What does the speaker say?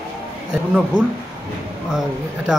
পূর্ণ ভুল এটা।